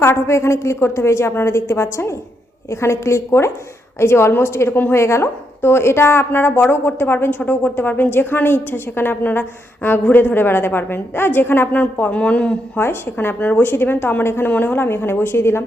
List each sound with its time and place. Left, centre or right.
0.0 s a woman's voice: left
12.1 s speech: centre
12.7 s a woman's voice: left